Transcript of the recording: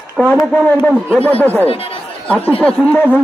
कार्यक्रम एकदम जबरदस्त आहे, अतिशय सुंदर.